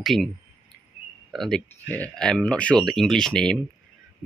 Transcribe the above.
King. I'm not sure of the English name.